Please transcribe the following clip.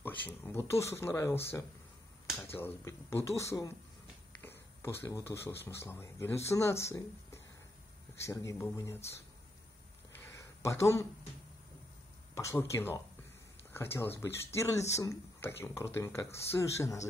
Очень Бутусов нравился. Хотелось быть Бутусовым. После Бутусова смысловые галлюцинации, как Сергей Бубенец. Потом пошло кино. Хотелось быть Штирлицем, таким крутым, как совершенно.